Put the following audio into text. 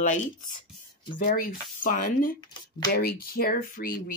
Light, very fun, very carefree.